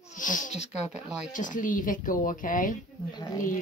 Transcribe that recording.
So just go a bit lighter. Just leave it go, okay? Okay. Leave.